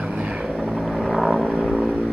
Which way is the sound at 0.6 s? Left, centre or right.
Centre.